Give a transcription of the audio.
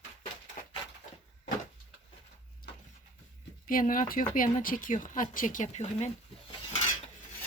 Bir yandan atıyor, bir yandan çekiyor. At çek yapıyor hemen.